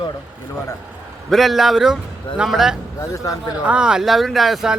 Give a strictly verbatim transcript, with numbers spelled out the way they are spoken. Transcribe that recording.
ഇവരെല്ലാവരും നമ്മുടെ രാജസ്ഥാൻ. ആ, എല്ലാവരും രാജസ്ഥാൻ.